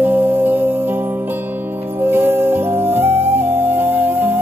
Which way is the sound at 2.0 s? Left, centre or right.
Right.